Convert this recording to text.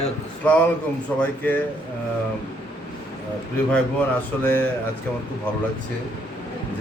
আসসালামু আলাইকুম সবাইকে। প্রিয় ভাই বোন, আসলে আজকে আমার খুব ভালো লাগছে।